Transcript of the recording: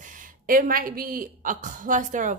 It might be a cluster of